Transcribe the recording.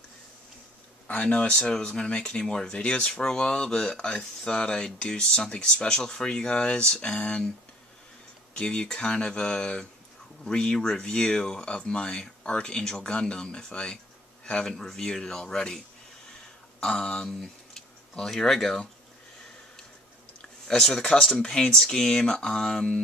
I know I said I wasn't going to make any more videos for a while, but I thought I'd do something special for you guys and give you kind of a re-review of my Arkhangel Gundam if I haven't reviewed it already. Well, here I go. As for the custom paint scheme,